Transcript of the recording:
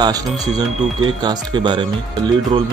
आश्रम सीजन 2 के कास्ट के बारे में। लीड रोल में।